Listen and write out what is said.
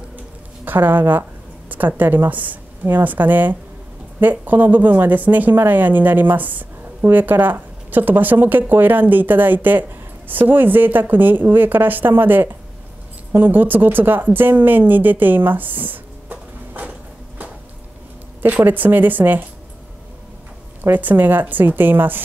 カラーが使ってあります。見えますかね。で、この部分はですね、ヒマラヤになります。上からちょっと場所も結構選んでいただいて、すごい贅沢に上から下までこのゴツゴツが全面に出ています。で、これ爪ですね。これ爪がついています。